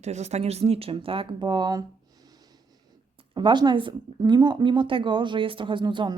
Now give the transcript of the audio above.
Ty zostaniesz z niczym, tak? Bo ważne jest, mimo tego, że jest trochę znudzony,